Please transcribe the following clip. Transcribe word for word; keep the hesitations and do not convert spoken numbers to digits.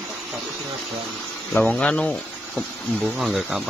Lah wong kanu mbuh angger kapan.